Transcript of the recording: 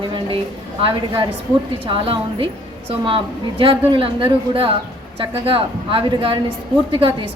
కానివ్వండి, ఆవిడ గారి స్ఫూర్తి చాలా ఉంది. సో మా విద్యార్థినులందరూ కూడా చక్కగా ఆవిడ గారిని స్ఫూర్తిగా తీసుకు.